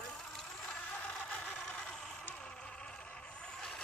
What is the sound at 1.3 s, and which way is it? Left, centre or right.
Vehicle, left.